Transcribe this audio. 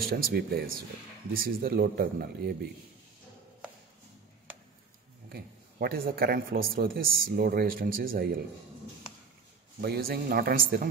Resistance we placed. This is the load terminal AB. Okay. What is the current flows through this load resistance is IL. By using Norton's theorem,